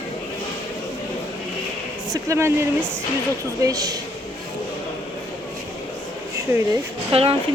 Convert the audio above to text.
Sıklamenlerimiz 135. Şöyle karanfil.